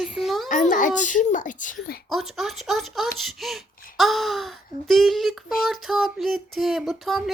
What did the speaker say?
Anne, açayım mı, açayım mı? Aç aç aç aç. Aa, delik var tablette. Bu tablet.